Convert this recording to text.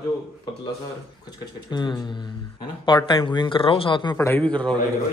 जो पतला सा खच खच खच खच, है ना। Part time cooking कर रहा हूँ, साथ में पढ़ाई भी कर रहा हूँ।